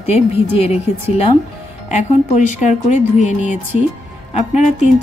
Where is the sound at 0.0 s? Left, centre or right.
Left.